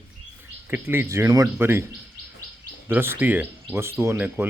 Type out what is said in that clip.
કેટલી ઝીણવટભરી દ્રષ્ટિએ વસ્તુઓને.